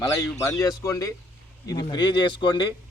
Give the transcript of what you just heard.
మళ్ళీ ఇవి బంద్ చేసుకోండి, ఇది ఫ్రీ చేసుకోండి.